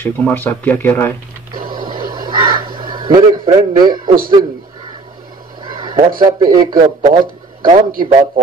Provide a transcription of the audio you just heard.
कुमार साहब क्या कह रहा है? मेरे एक फ्रेंड ने उस दिन व्हाट्सएप पे एक बहुत काम की बात।